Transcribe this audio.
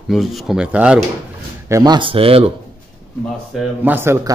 Nos comentários. É Marcelo. Marcelo. Marcelo.